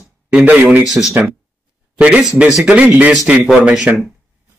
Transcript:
in the Unix system. So it is basically list information.